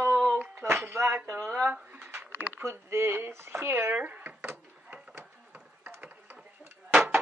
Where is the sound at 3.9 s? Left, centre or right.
Right.